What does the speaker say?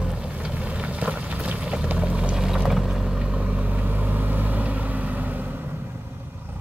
(no speech)